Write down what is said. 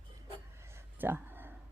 자.